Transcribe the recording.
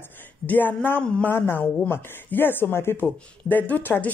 They are now man and woman. Yes, so my people, they do tradition.